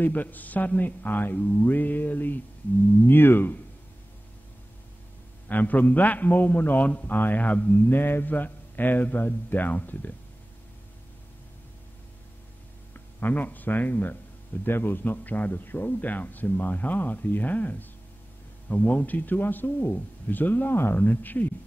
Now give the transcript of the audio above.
But suddenly I really knew. And from that moment on, I have never, ever doubted it. I'm not saying that the devil's not tried to throw doubts in my heart. He has. And won't he to us all? He's a liar and a cheat.